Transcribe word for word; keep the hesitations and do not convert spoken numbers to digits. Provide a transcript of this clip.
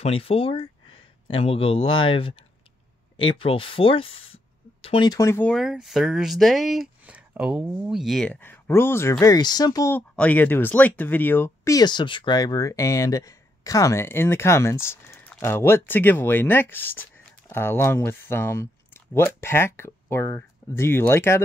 twenty-four, and we'll go live April fourth, twenty twenty-four, Thursday. Oh yeah. Rules are very simple. All you gotta do is like the video, be a subscriber, and comment in the comments uh, what to give away next, uh, along with um, what pack or do you like out of